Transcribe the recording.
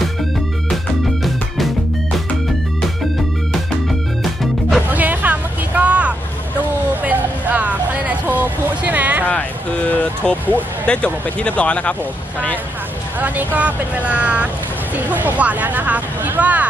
โอเคค่ะ เมื่อกี้ก็ดูเป็นเขาเรียกอะไรโชว์พลุใช่ไหม ใช่ คือโชว์พลุได้จบลงไปที่เรียบร้อยแล้วครับผมตอนนี้ ใช่ค่ะแล้วตอนนี้ก็เป็นเวลา4 ทุ่มกว่าๆแล้วนะคะ คิดว่า